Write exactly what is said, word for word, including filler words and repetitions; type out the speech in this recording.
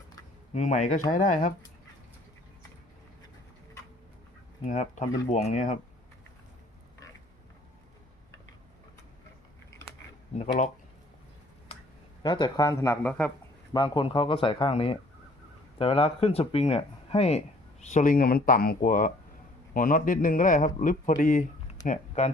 มือใหม่ก็ใช้ได้ครับ นะครับทำเป็นบ่วงเนี้ยครับ แล้วก็ล็อก แล้วแต่คานถนัดนะครับ บางคนเขาก็ใส่ข้างนี้ แต่เวลาขึ้นสปริงเนี่ย ให้สลิงมันต่ำกว่า หัวน็อตนิดนึงก็ได้ครับหรือพอดีเนี่ยการ